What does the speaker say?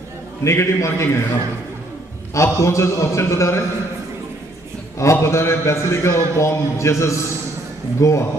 Negative marking है। आप कौन सा ऑप्शन बता रहे हैं? आप बता रहे हैं basilica of Bom Jesus Goa.